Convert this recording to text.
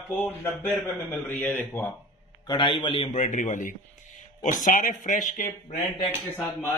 आपको 90 रुपए में मिल रही है। देखो आप, कढ़ाई वाली, एम्ब्रॉयडरी वाली, और सारे फ्रेश के ब्रांड टैग के साथ माल।